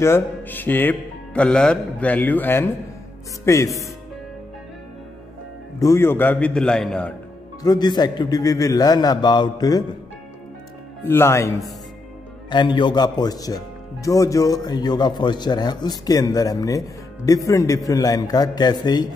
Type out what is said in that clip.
Shape, color, value and space. Do yoga with line art. Through this activity we will learn about lines and yoga posture. जो जो yoga posture है उसके अंदर हमने different different line का कैसे